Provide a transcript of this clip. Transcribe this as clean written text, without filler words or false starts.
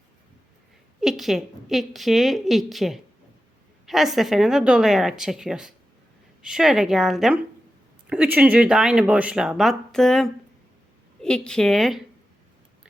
2 2 2. Her seferinde dolayarak çekiyoruz. Şöyle geldim. Üçüncüyü de aynı boşluğa battım. 2.